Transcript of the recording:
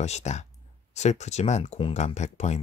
것이다. 슬프지만 공감 100%입니다.